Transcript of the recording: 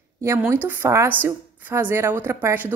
E é muito fácil fazer a outra parte do